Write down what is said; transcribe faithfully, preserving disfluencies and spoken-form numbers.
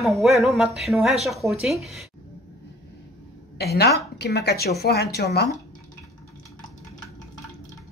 ما والو، ما طحنوهاش اخوتي. هنا كما كتشوفوا ها نتوما.